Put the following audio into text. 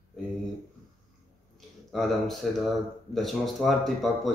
I nadam se da ćemo ostvariti ipak.